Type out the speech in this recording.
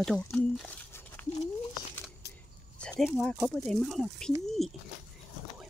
ดอกหนึ่ง อุ้ย แสดงว่าเขาบ่ได้มาฮอดพี้ โอ้ย